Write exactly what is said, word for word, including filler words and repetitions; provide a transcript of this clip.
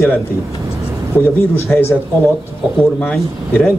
Jelenti, hogy a vírushelyzet alatt a kormány rend